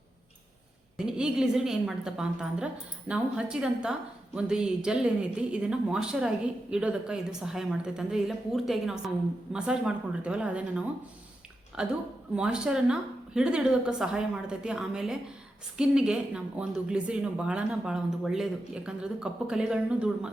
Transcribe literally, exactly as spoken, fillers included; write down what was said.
ಈ ಗ್ಲಿಸರಿನ್ ಏನು ಮಾಡುತ್ತಪ್ಪ ಅಂತ ಅಂದ್ರೆ, ನಾವು ಹಚ್ಚಿದಂಥ ಒಂದು ಈ ಜೆಲ್ ಏನೈತಿ, ಇದನ್ನು ಮಾಯ್ಶ್ಚರ್ ಆಗಿ ಇಡೋದಕ್ಕೆ ಇದು ಸಹಾಯ ಮಾಡ್ತೈತೆ. ಅಂದರೆ ಇಲ್ಲ ಪೂರ್ತಿಯಾಗಿ ನಾವು ಮಸಾಜ್ ಮಾಡ್ಕೊಂಡಿರ್ತೀವಲ್ಲ, ಅದನ್ನು ನಾವು ಅದು ಮಾಯ್ಶ್ಚರನ್ನು ಹಿಡಿದು ಇಡೋದಕ್ಕೆ ಸಹಾಯ ಮಾಡ್ತೈತಿ. ಆಮೇಲೆ ಸ್ಕಿನ್ಗೆ ನಮ್ಮ ಒಂದು ಗ್ಲಿಸರಿನು ಬಹಳನ ಭಾಳ ಒಂದು ಒಳ್ಳೆಯದು. ಯಾಕಂದ್ರೆ ಅದು ಕಪ್ಪು ಕಲೆಗಳನ್ನು ದೂರ.